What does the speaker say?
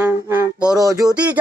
Boro judi.